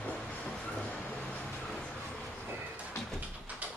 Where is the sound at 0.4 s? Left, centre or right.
Centre.